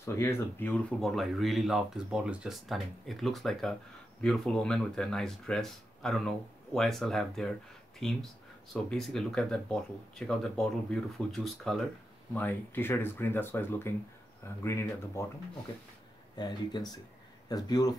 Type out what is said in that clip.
So here's a beautiful bottle. I really love this bottle. It's just stunning. It looks like a beautiful woman with a nice dress. I don't know, YSL have their themes. So basically look at that bottle. Check out that bottle, beautiful juice color. My t-shirt is green, that's why it's looking green at the bottom. Okay, as you can see, it's beautiful.